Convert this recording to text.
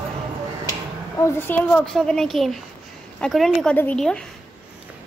Oh, the same workshop when I came. I couldn't record the video.